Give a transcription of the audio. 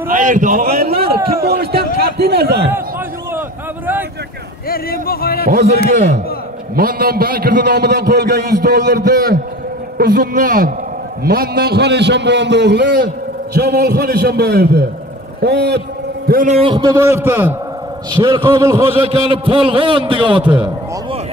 Ayirdi og'aynilar, kim bo'lishidan qat'iy nazar. Hozirgi Mannan bankirni nomidan qo'yilgan $100 uzundan Mannanxon Eshonboyning o'g'li Jamolxon Eshonboyevdi. Ot Denov Ahmadboyevdan Sherqobil Hoji akani polvon degan oti.